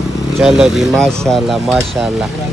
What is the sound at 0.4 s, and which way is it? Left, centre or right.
Speech, centre.